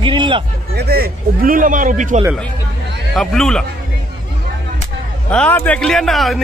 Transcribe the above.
Green ला। वो blue ला मारो, बीच वाले ला। हाँ, ब्लू ला। हाँ, देख लिया ना।